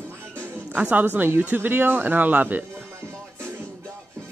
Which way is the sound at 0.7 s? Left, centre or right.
Right.